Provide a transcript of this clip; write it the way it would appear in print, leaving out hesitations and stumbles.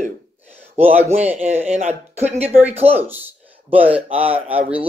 Well, I went and I couldn't get very close, but I